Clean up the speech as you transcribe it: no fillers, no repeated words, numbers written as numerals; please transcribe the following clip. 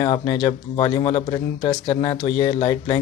आपने जब वॉल्यूम वाला बटन प्रेस करना है तो ये लाइट ब्लिंक।